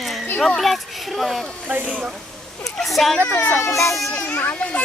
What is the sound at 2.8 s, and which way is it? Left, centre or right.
Speech, centre.